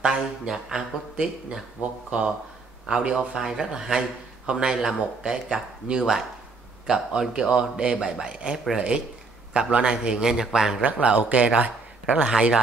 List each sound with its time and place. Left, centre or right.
0.0 s speech: centre
3.4 s speech: centre
10.8 s speech: right